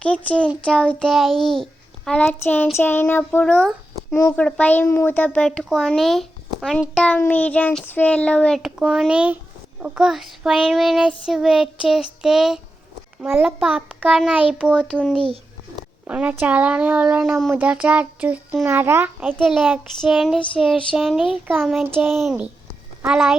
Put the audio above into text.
Change అవుతాయి. అలా change అయినప్పుడు మూకుడుపై మూత పెట్టుకొని మంట మీడియం స్పీడ్లో పెట్టుకొని ఒక 5 మినిట్స్ వెయిట్ చేస్తే మళ్ళీ పాప్కార్న్ అయిపోతుంది. మన ఛానల్లో నా మొదటిసారి చూస్తున్నారా? అయితే లైక్ చేయండి, షేర్ చేయండి, కామెంట్ చేయండి. అలాగే.